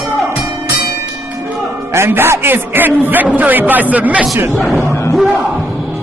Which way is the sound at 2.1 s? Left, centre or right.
Right.